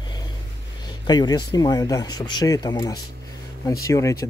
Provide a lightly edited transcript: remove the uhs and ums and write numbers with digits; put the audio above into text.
Каюр, я снимаю, да, чтоб шея там у нас. Ансеры эти.